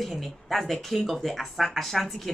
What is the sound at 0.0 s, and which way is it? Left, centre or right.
Speech, centre.